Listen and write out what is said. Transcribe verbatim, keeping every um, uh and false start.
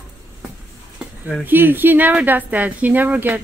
And He he never does that. He never get.